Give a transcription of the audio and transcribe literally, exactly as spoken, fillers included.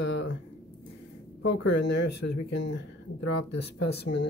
Uh, poker in there so we can drop the specimen.